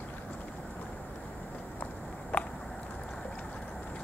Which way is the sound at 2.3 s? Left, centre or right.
Left.